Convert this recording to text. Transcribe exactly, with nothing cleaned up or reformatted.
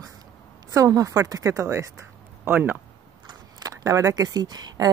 Somos más fuertes que todo esto, ¿o no? La verdad que sí.